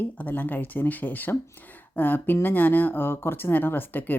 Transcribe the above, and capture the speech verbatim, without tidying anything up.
അതെല്ലാം കഴിച്ചതിന് ശേഷം പിന്നെ ഞാൻ കുറച്ച് നേരം റെസ്റ്റൊക്കെ.